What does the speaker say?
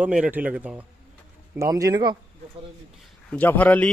मेरठ ही लगता है। नाम जी इनका? जफर अली।